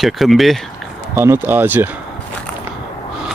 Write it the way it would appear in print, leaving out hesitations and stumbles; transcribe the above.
Yakın bir anıt ağacı.